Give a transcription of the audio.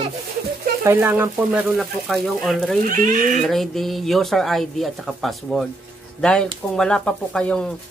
Kailangan po meron na po kayong already user ID at saka password. Dahil kung wala pa po kayong